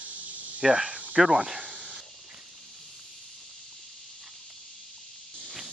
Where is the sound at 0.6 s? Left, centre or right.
Right.